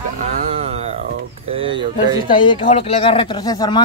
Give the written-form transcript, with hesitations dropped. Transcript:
Ah, ok, ok. Pero si está ahí, que solo que le haga retroceso, hermano.